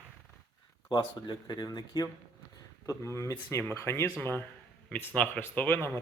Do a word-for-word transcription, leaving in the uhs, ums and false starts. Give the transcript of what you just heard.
Класу для керівників. Тут міцні механізми, міцна хрестовина.